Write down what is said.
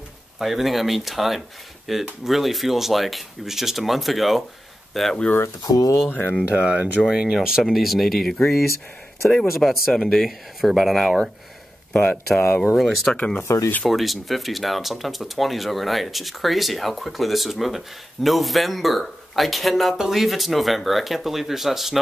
By everything I mean time. It really feels like it was just a month ago that we were at the pool and enjoying, 70s and 80 degrees. Today was about 70 for about an hour, but we're really stuck in the 30s, 40s, and 50s now, and sometimes the 20s overnight. It's just crazy how quickly this is moving. November! I cannot believe it's November. I can't believe there's not snow.